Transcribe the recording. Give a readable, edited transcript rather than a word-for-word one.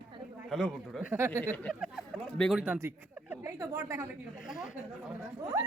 Hello বন্ধুরা। বেগরি তান্ত্রিক। এই তো বর দেখাবে কিরকম, দেখো।